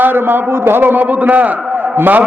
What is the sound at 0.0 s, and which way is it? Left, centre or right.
A man's voice, right.